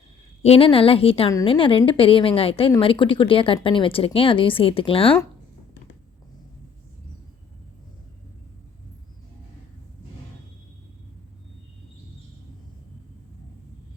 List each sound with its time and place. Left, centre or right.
0.4 s a woman's voice: centre